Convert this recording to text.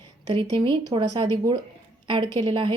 तर इथे मी थोडासा आधी गूळ ॲड केलेला आहे.